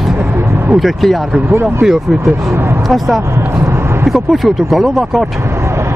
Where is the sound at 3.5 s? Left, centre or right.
Right.